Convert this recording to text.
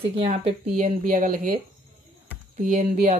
कि यहाँ पे PNB अगर लिखे, PNB।